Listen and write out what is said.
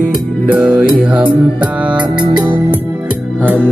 Đời hầm tan hầm.